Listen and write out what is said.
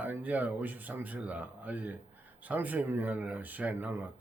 이제 53세다. 아직 30년이라는 시간이 남았다.